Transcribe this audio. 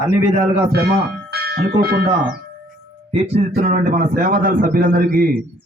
అన్ని విధాలుగా శ్రమ అనుకోకుండా తీర్చిదిద్దుతున్నటువంటి మన సేవాదళ సభ్యులందరికీ.